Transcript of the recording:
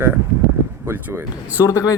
ഒലിച്ചു പോയത്. സുഹൃത്തുക്കളെ,